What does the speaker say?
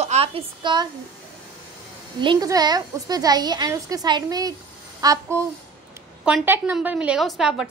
तो आप इसका लिंक जो है उस पर जाइए एंड उसके साइड में आपको कॉन्टैक्ट नंबर मिलेगा, उस पर आप।